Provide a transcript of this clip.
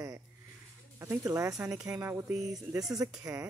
I think the last time they came out with these, this is a cat.